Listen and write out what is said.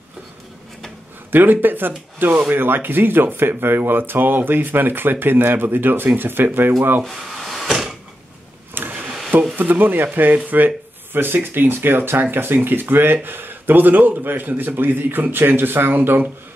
The only bits I don't really like is these don't fit very well at all. These men are clip in there, but they don't seem to fit very well. But for the money I paid for it, for a 16 scale tank, I think it's great. There was an older version of this, I believe, that you couldn't change the sound on.